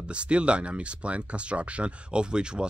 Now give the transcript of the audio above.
The Steel Dynamics plant, construction of which was